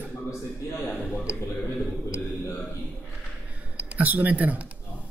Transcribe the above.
Ma queste API hanno qualche collegamento con quelle del Keynote? Assolutamente no. No.